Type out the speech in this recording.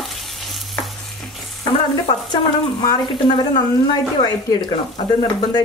നമ്മൾ അതിന്റെ പച്ചമണം മാറിക്കിട്ടുന്നവരെ നന്നായിട്ട് വഴറ്റിയെടുക്കണം. അത് നിർബന്ധമായിട്ട്.